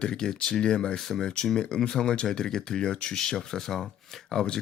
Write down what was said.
저희들에게 진리의 말씀을, 주님의 음성을 저희들에게 들려 주시옵소서. 아버지.